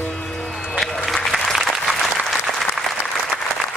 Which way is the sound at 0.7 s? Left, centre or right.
Centre.